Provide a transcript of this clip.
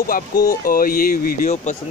आपको ये वीडियो पसंद।